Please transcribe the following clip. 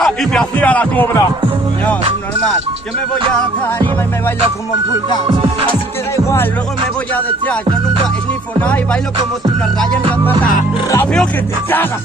Y te hacía la cobra. No, es normal. Yo me voy a la tarima y me bailo como en pole dance. Así que da igual, luego me voy a detrás. Yo nunca snifo nada y bailo como si una raya en Razzmatazz. Rapeo que te cagas.